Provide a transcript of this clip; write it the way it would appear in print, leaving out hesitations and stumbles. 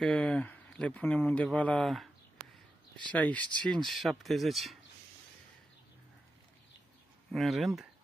Că le punem undeva la 65-70 în rând.